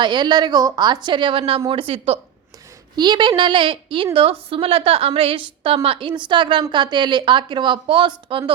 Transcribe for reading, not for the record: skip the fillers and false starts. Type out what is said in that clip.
ಎಲ್ಲರಿಗೂ ಆಶ್ಚರ್ಯವನ್ನ ಮೂಡಿಸಿತ್ತು. ಈ ಬೆನ್ನಲ್ಲೇ ಇಂದು ಸುಮಲತಾ ಅಂಬರೀಶ್ ತಮ್ಮ ಇನ್ಸ್ಟಾಗ್ರಾಮ್ ಖಾತೆಯಲ್ಲಿ ಹಾಕಿರುವ ಪೋಸ್ಟ್ ಒಂದು.